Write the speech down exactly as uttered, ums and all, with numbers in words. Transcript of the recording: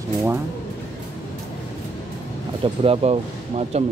Semua ada berapa macam.